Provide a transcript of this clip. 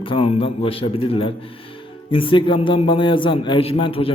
Kanalımdan ulaşabilirler. Instagram'dan bana yazan Ercüment Hocam.